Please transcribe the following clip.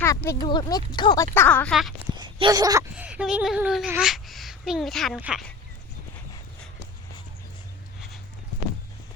ค่ะไปดูเม็ดโคต่อค่ะ วิ่งไปนู้นนะคะวิ่งไม่ทันค่ะ